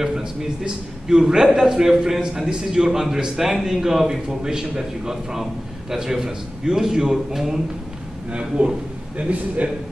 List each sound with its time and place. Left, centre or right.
0.0 s a sound: centre
1.0 s a man's voice: centre
8.3 s a man's voice: right